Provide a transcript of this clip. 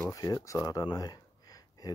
Off yet, so I don't know how